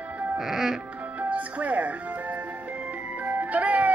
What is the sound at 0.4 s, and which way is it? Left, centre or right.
Music, centre.